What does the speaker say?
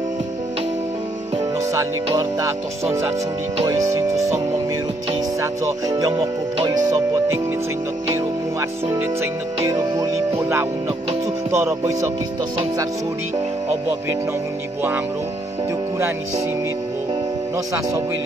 नसाले गर्दा त संसार छोडी गइस, हिजोसम्म मेरो थिइस् आज यमको भइस। अब देख्ने छैन तेरो मुहार, सुन्ने छैन तेरो बोली, बोलाउन खोज्छु तर गइसकिस् त संसार छोडी। अब भेट नहुने भो हाम्रो, त्यो कुरा नि सीमित भो, नसा सबैले।